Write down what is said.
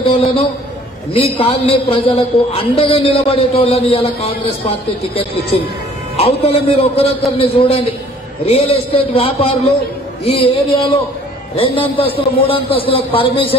మీ colony ప్రజలకు అండగా నిలబడేటోళ్ళని ఇలా కాంగ్రెస్ పార్టీ టికెట్లు ఇచ్చింది. అవతల మీరు ఒకరొకరిని చూడండి, రియల్ ఎస్టేట్ వ్యాపారులు ఈ ఏరియాలో 2 అంతస్తులు 3 అంతస్తులకు పర్మిషన్.